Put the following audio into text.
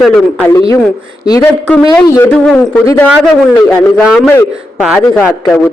அழியும். இதற்கு மேல் எதுவும் புதிதாக உன்னை அணுகாமல் பாதுகாக்க.